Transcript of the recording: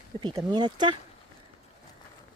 อยู่พี้ก็มีนะจ๊ะ